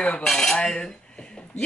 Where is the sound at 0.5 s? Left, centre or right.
Centre.